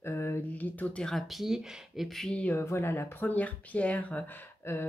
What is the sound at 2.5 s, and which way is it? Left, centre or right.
Speech, left.